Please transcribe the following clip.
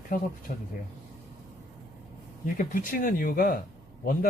펴서 붙여주세요. 이렇게 붙이는 이유가 원단